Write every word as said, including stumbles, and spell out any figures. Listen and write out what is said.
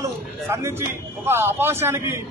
సంధించి ఒక అపహాస్యానికి.